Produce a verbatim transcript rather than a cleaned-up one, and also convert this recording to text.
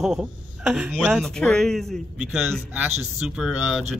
More That's than the four? Crazy. Because Ash is super uh,